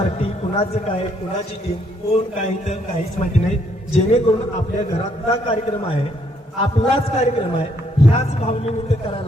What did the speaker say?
Party, कुणाचं काय, कुणाची टीम, कोण काय, इथं काहीच माहिती नाही. जेणेकरून आपल्या घरातला कार्यक्रम आहे, आपलाच कार्यक्रम आहे, ह्याच भावनेने इथं करायला.